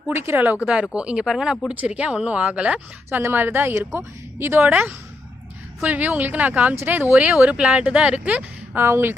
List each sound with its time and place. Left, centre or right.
0.1 s a woman's voice: right
0.6 s speech: centre
1.7 s speech: centre
3.1 s a woman's voice: right
5.8 s a woman's voice: right